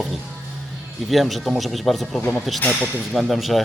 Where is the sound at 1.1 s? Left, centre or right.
Centre.